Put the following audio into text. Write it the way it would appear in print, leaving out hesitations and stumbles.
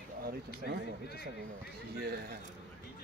A Richo sad ono, Richo sad ono. Yeah.